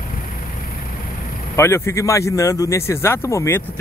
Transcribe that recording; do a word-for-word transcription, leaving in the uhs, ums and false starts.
Olha, eu fico imaginando nesse exato momento.